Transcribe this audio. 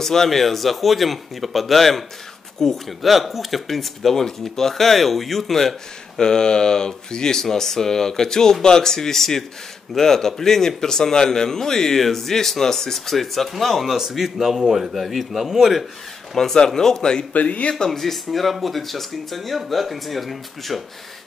С вами заходим и попадаем в кухню. Да, кухня, в принципе, довольно-таки неплохая, уютная. Есть у нас котел в баксе висит, да, отопление персональное. Ну и здесь у нас, если посмотреть с окна, у нас вид на море, да, вид на море, мансардные окна. И при этом здесь не работает сейчас кондиционер, да, кондиционер не включен.